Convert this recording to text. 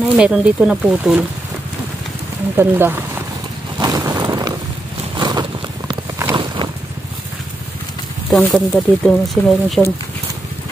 Ay, meron dito na putol. Ang ganda. Ito ang ganda dito kasi meron siyang